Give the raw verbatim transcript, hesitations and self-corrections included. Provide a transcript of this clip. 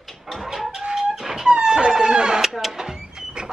So I can go back up.